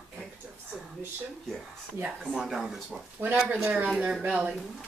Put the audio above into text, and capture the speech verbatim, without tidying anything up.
Act of submission? Yes. Yes. Come on down this way. Whenever they're on their belly.